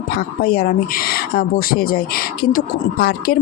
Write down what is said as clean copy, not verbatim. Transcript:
ফাঁক পাই আর আমি বসে যাই। কিন্তু পার্কের।